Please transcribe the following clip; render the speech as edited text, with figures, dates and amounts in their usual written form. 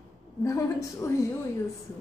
Da onde surgiu isso?